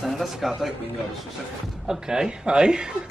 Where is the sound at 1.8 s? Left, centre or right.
Centre.